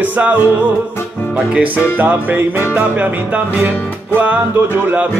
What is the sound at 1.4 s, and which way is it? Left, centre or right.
Music, centre.